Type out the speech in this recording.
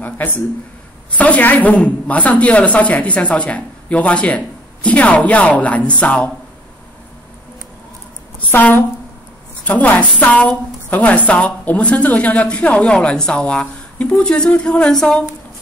啊，开始烧起来，轰！马上第二个烧起来，第三烧起来，你会发现跳跃燃烧，烧，传过来烧，传过来烧，我们称这个现象叫跳跃燃烧啊！你不觉得这个跳跃燃烧？